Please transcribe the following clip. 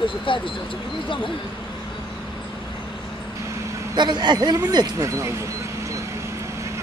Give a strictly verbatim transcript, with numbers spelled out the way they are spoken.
Is het vijfenzestig geweest dan, hè? Daar is echt helemaal niks meer van over.